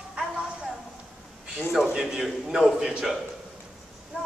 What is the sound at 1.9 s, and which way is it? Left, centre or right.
A man's voice, centre.